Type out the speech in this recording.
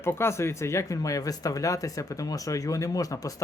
Показується, як він має виставлятися, тому що його не можна поставити.